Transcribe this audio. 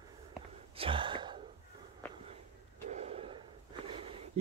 자.